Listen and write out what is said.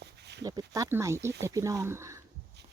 เดี๋ยวไปตัดใหม่อีกเด้อพี่น้อง